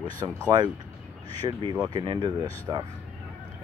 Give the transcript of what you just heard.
With some clout should be looking into this stuff.